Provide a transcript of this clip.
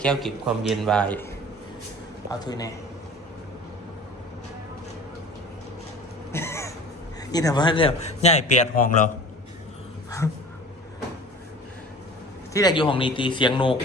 แก้วเก็บความเย็นไว้ เอาถือแน่ อีทำว่าแล้วย้ายแปดห้องแล้ว ที่แรกอยู่ห้องนี้ตีเสียงนก